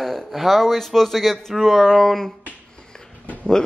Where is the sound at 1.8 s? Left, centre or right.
Centre.